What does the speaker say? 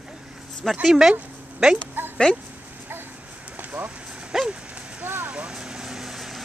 Martín, ven, ven, ven. Ven.